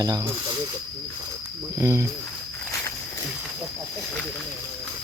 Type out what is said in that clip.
เรา